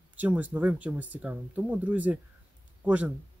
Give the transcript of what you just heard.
чимось новим, чимось цікавим. Тому, друзі, кожен